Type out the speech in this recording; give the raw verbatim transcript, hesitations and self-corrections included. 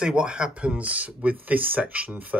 See what happens with this section first.